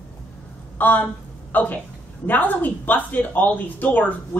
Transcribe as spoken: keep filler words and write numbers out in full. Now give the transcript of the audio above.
Um, okay. Now that we've busted all these doors, we